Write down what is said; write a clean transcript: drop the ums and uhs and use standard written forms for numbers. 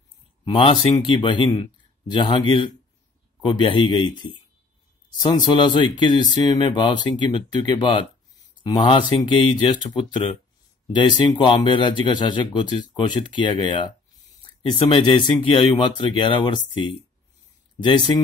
महासिंह की बहन जहांगीर को ब्याही गई थी। सन 1621 ईस्वी में भाव सिंह की मृत्यु के बाद महासिंह के ही ज्येष्ठ पुत्र जयसिंह को आम्बेर राज्य का शासक घोषित किया गया। इस समय जयसिंह की आयु मात्र 11 वर्ष थी। जयसिंह।